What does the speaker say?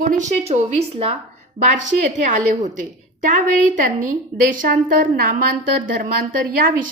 1924ला बार्शी येथे आले होते. त्यावेळी त्यांनी देशांतर, नामांतर, धर्मांतर या विषयावर.